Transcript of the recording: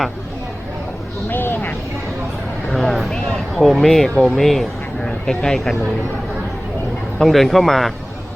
โกเม่ค่ะ โกเม่โกเม่ใกล้ๆกันตรงนี้ ต้องเดินเข้ามา